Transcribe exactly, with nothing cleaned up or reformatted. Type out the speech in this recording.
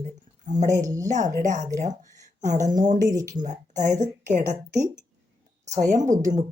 നമ്മുടെ എല്ലാവരുടെ ആഗ്രഹം നടന്നുകൊണ്ടിരിക്കുമ്പോൾ, അതായത് കിടത്തി സ്വയം ബുദ്ധിമുട്ട്.